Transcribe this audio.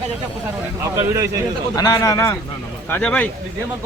అన్నా అన్నా అన్నా కాజాబాయ్.